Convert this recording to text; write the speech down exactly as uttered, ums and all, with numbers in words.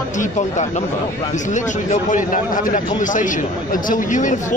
Debunk that number. There's literally no point in that, having that conversation until you inform.